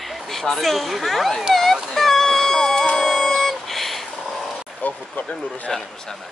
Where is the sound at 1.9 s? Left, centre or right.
Centre.